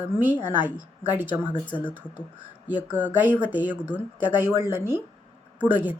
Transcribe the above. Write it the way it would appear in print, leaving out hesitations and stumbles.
मी आणि आई गाडीच्या मागं चलत होतो. एक गाई होत्या एक दोन, त्या गाई वडिलांनी पुढं घेतल्या.